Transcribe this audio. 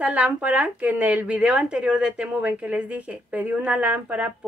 Esta lámpara que en el video anterior de Temu ven que les dije, pedí una lámpara